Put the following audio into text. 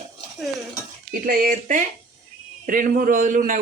ఇట్లా చేస్తే 2-3 రోజులు ఉన్న.